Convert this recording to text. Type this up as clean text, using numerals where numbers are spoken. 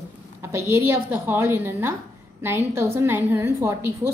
அப்போ area of the hall என்னென்னா 9944.